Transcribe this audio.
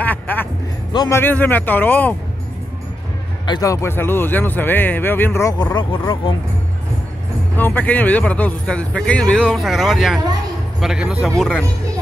No, más bien se me atoró. Ahí estamos pues, saludos. Ya no se ve. Veo bien rojo, rojo, rojo. No, un pequeño video para todos ustedes. Pequeño video vamos a grabar ya, para que no se aburran.